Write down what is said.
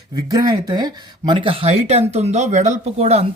విగ్రహం అయితే మనకి హైట్ ఎంత ఉందో వెడల్పు కూడా.